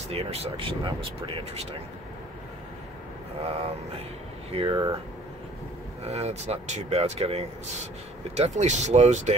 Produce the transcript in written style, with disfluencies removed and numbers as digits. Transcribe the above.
The intersection, that was pretty interesting. Here, it's not too bad. It definitely slows down.